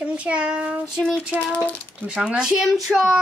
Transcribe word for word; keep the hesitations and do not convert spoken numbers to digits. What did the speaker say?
Chimchar. Chimichurri. Chimichanga. Chimchar.